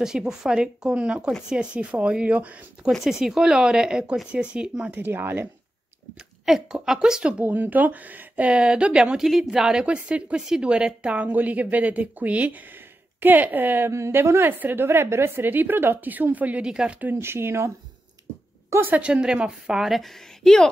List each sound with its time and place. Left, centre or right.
0.0 s speech: centre
3.0 s speech: centre
4.9 s a woman's voice: right
6.4 s speech: centre
7.4 s speech: right
13.8 s speech: right
14.5 s a woman's voice: right
16.6 s speech: centre
17.1 s speech: right
18.8 s a woman's voice: right
19.0 s speech: centre
19.9 s a woman's voice: centre